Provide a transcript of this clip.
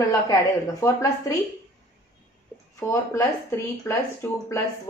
ഒക്കെ ആഡ് ചെയ്ത് കൊടുക്കുക. 4 plus 3, 4 plus 3 plus 2 plus.